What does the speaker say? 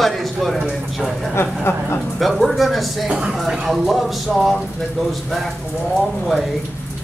Everybody's going to enjoy it. But we're going to sing a love song that goes back a long way.